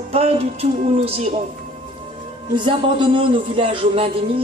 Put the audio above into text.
Pas du tout où nous irons. Nous abandonnons nos villages aux mains des.